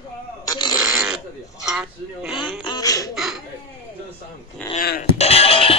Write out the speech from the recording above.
这里啊，石牛山，哎，这个山很酷。